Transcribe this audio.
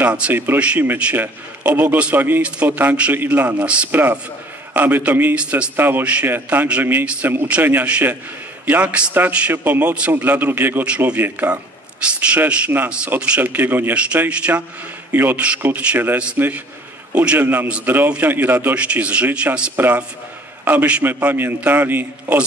Pracę i prosimy Cię o błogosławieństwo także i dla nas. Spraw, aby to miejsce stało się także miejscem uczenia się, jak stać się pomocą dla drugiego człowieka. Strzeż nas od wszelkiego nieszczęścia i od szkód cielesnych. Udziel nam zdrowia i radości z życia. Spraw, abyśmy pamiętali o